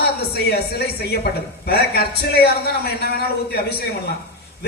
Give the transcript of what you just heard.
அந்த சிலை செய்யப்பட்டது. இப்ப கற்சிலையா இருந்தா நம்ம என்ன வேணாலும் ஊத்தி அபிஷேகம் பண்ணலாம்.